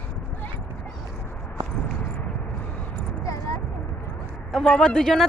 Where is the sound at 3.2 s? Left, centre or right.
Left.